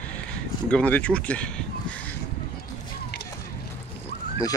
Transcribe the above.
Говноречушки.